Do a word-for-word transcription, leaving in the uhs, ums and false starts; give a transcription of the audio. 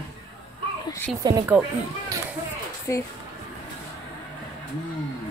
She finna go eat. See?